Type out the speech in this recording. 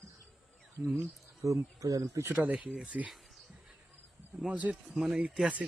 পিছুটা দেখিয়েছি। মসজিদ মানে ঐতিহাসিক।